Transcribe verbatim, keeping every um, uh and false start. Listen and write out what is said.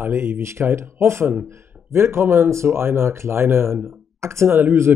Alle Ewigkeit hoffen. Willkommen zu einer kleinen Aktienanalyse.